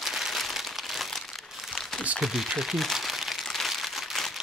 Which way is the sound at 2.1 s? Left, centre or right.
Centre.